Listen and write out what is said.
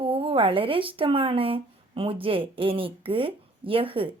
പൂവ് വളരെ ഇഷ്ടമാണ്. മുജെ എനിക്ക്, യഹ്.